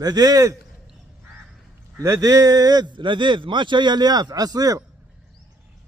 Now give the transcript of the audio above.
لذيذ لذيذ لذيذ، ما شيء ألياف، عصير.